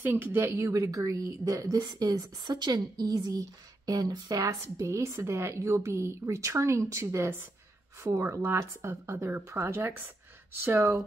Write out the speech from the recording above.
Think that you would agree that this is such an easy and fast base that you'll be returning to this for lots of other projects. So